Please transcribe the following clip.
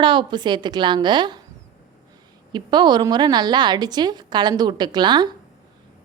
உப்பு சேர்த்துக்கலாங்க. இப்போ ஒரு முறை நல்லா அடித்து கலந்து விட்டுக்கலாம்.